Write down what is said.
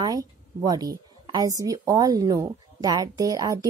My body. As we all know that there are